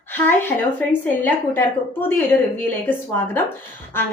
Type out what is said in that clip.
Hi hello friends, എല്ലാ കൂട്ടുകാർക്കും പുതിയൊരു റിവ്യൂയിലേക്ക് സ്വാഗതം.